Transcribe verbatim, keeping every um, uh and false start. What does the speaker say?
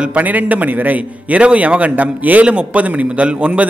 பனிரெண்டு மணி வரை. இரவு யமகண்டம் ஏழு முப்பது மணி முதல் ஒன்பது.